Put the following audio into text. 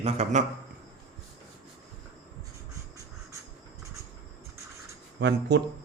เนาะครับเนาะ วันพุธ